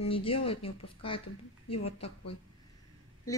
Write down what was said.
Не делают, не выпускают. И вот такой.